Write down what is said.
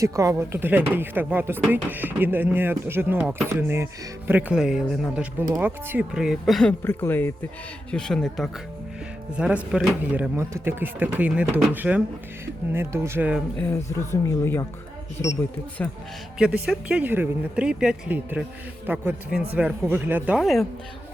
Цікаво, тут гляньте, їх так багато стоїть і жодну акцію не приклеїли. Надо ж було акцію приклеїти, чи що не так. Зараз перевіримо. Тут якийсь такий не дуже зрозуміло, як зробити це. 55 гривень на 3,5 літри. Так от він зверху виглядає.